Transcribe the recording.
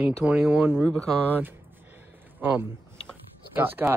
21 Rubicon. It's got